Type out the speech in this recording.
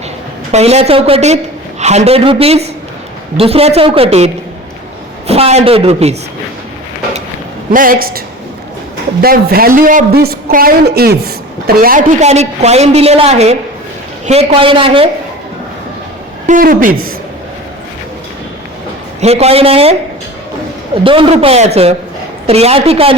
पहिल्या चौकटीत 100 रुपीज, दुसऱ्या चौकटीत ₹500. Next, the value of this coin is. तर या ठिकाणी कॉईन दिलेला आहे. हे कॉईन आहे ₹2. हे कॉईन आहे 2 रुपयाचं. तर या ठिकाणी.